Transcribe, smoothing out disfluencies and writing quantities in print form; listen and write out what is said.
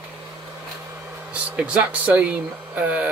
Exact same.